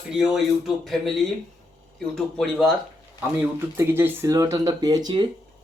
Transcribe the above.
প্রিয় YouTube family, YouTube পরিবার, আমি ইউটিউব থেকে যে সিলভার বাটনটা পেয়েছি।